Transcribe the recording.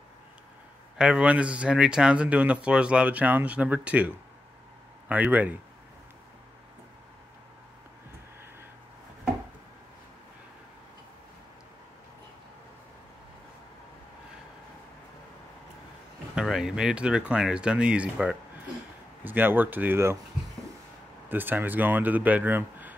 Hi everyone, this is Henry Townsend doing the Floor is Lava Challenge number 2. Are you ready? Alright, he made it to the recliner. He's done the easy part. He's got work to do though. This time he's going to the bedroom.